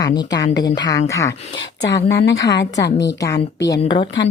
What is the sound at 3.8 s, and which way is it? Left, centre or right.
Speech, centre.